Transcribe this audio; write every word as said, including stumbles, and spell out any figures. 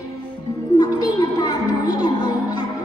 Not being a bad boy, am I, Harry?